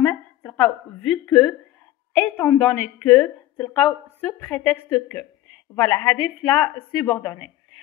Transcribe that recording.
تلقاو vu que, étant donné que, تلقاو sous prétexte que. Voilà, هذه في la subordonnée.